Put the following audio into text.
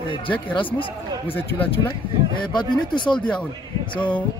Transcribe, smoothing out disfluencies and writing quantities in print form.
Jack Erasmus, who's a Chula Chula, but we need to soldier on. So.